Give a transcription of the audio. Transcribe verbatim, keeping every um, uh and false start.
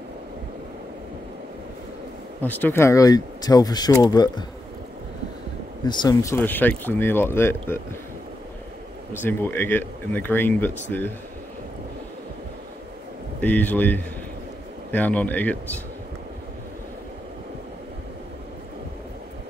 I still can't really tell for sure, but there's some sort of shapes in there like that that resemble agate, and the green bits there are usually found on agates.